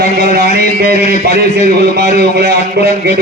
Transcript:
தங்களது அணியின் பெயரினை பதிவு செய்து கொள்ளுமாறு உங்களை அன்புடன் கேட்டு.